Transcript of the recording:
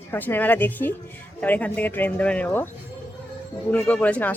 সিনেমাটা দেখি, তারপর এখান থেকে ট্রেন ধরে নেবো। বুনুকেও বলেছিলাম।